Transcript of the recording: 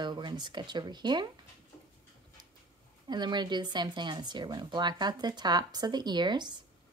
So we're gonna sketch over here. And then we're gonna do the same thing on this ear. We're gonna block out the tops of the ears.